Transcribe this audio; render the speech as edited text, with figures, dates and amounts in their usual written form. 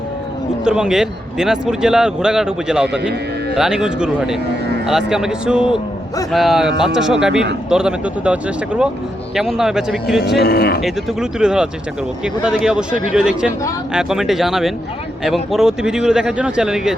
উত্তরবঙ্গের দিনাজপুর জেলার ঘোড়াঘাট উপজেলা আওতাধীন রানীগঞ্জ গরুরহাটে। আর আজকে আমরা কিছু বাচ্চা সহ গাভীর দরদামের তথ্য দেওয়ার চেষ্টা করব, কেমন দামে বেচা বিক্রি হচ্ছে এই তথ্যগুলো তুলে ধরার চেষ্টা করব। কে কোথা থেকে অবশ্যই ভিডিও দেখছেন কমেন্টে জানাবেন এবং পরবর্তী ভিডিওগুলো দেখার জন্য চ্যানেলকে।